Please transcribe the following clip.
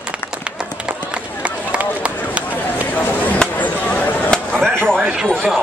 National High School South.